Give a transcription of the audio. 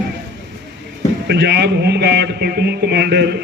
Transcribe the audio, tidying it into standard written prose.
Punjab home guard platoon commander.